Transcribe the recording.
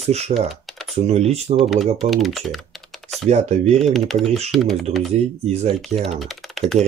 США ценой личного благополучия, свято веря в непогрешимость друзей из-за океана, хотя.